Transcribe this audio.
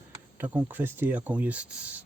Taką kwestię, jaką jest